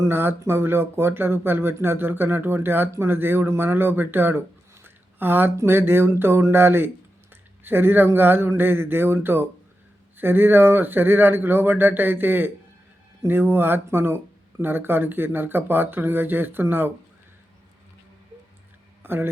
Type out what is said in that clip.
ఉన్న ఆత్మ విలువ కోట్ల రూపాయలు పెట్టినా దొరకనటువంటి ఆత్మను దేవుడు మనలో పెట్టాడు. ఆ ఆత్మే దేవునితో ఉండాలి. శరీరం కాదు ఉండేది దేవునితో. శరీరానికి లోబడ్డట్టయితే నీవు ఆత్మను నరకానికి నరకపాత్రునిగా చేస్తున్నావు.